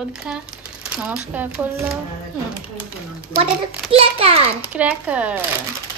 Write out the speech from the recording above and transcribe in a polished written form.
শ্রদ্ধা নমস্কার করলো। Potato cracker. Cracker.